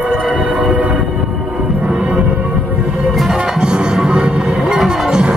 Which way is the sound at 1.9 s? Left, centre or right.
Right.